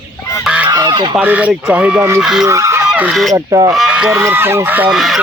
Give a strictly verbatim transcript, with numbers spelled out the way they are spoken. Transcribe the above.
আহ, তো পারিবারিক চাহিদা মিটিয়ে কিন্তু একটা কর্মের সংস্থান।